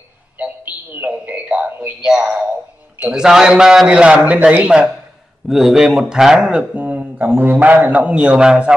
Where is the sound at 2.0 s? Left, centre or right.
Centre.